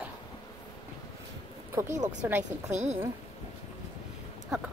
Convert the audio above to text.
Cookie looks so nice and clean. Huh,